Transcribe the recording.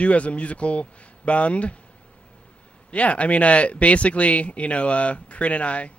Do as a musical band? Yeah, I mean, basically, you know, Corinne and I,